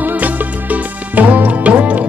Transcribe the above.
(no speech)